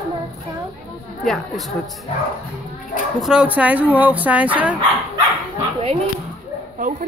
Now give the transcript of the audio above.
Markt gaan? Ja, is goed. Hoe groot zijn ze? Hoe hoog zijn ze? Ik weet niet. Hoger.